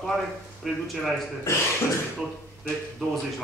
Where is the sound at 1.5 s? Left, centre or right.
Left.